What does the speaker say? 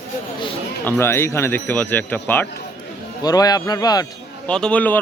আমরা এইখানে দেখতে পাচ্ছি একটা পাট। বড় ভাই, আপনার পাট কত বললো?